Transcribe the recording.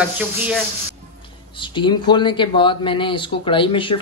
लग चुकी है। स्टीम खोलने के बाद मैंने इसको कढ़ाई में शिफ्ट।